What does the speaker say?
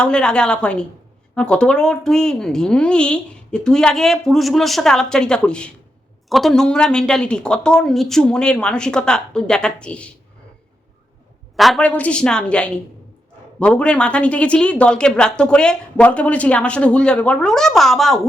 রাহুলের আগে আলাপ হয়নি। কত বড় তুই ঢিঙ্গি যে তুই আগে পুরুষগুলোর সাথে আলাপচারিতা করিস। কত নোংরা মেন্টালিটি, কত নিচু মনের মানসিকতা তুই দেখাচ্ছিস। তারপরে বলছিস না আমি যাইনি। ভবঘুরের মাথা নিতে গেছিলি, দলকে ব্রাত্য করে বরকে বলেছিলি আমার সাথে হুল যাবে, বর বলে ওরে বাবা।